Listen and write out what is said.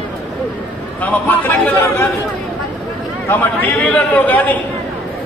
తమ పత్రికల్లో కానీ, తమ టీవీలలో కానీ.